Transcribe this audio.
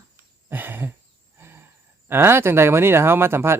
จังใดมื้อนี้นะเฮามาสัมภาษณ์